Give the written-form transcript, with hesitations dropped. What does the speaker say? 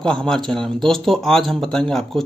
आपका हमारे चैनल में। दोस्तों आज हम बताएंगे आपको।